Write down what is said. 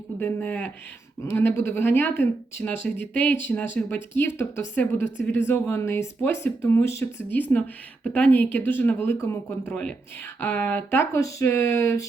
Нікуди не буде виганяти чи наших дітей, чи наших батьків. Тобто все буде в цивілізований спосіб, тому що це дійсно питання, яке дуже на великому контролі. Також.